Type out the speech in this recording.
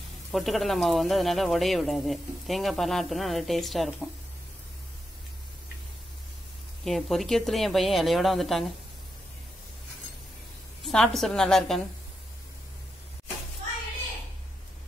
பொட்டுக்கடலை மாவு வந்து அதனால் உடைய விடாது. தேங்காய் பால்லாம் ஆட் பண்ணால் நல்லா டேஸ்ட்டாக இருக்கும். பொரிக்கிறதுலேயும் என் பையன் இலையோட வந்துட்டாங்க. சாப்பிட்டு சொல்லு நல்லா இருக்கான்னு.